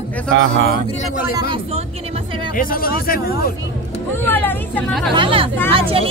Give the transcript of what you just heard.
Ajá. Tiene toda la razón, tiene más cerebro. Eso lo dice Google. Google lo dice, mamá. Mamá.